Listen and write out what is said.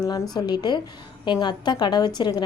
பண்ணலான்னு சொல்லிட்டு எங்கள் அத்தை கடை வச்சுருக்கிறாங்க.